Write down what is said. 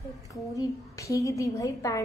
पूरी भीग दी भाई पैंट।